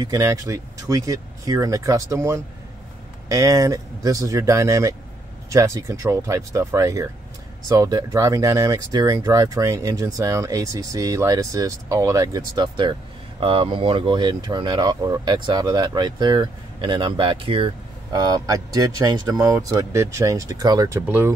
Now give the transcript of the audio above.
You can actually tweak it here in the custom one. And this is your dynamic chassis control type stuff right here. So driving dynamic, steering, drivetrain, engine sound, ACC, light assist, all of that good stuff there. I'm going to go ahead and turn that off or X out of that right there. And then I'm back here. I did change the mode, so it did change the color to blue.